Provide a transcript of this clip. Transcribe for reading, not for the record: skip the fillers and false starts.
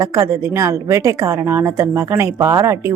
நடக்காததினால் வேட்டைக்காரனான தன் மகனை பாராட்டி.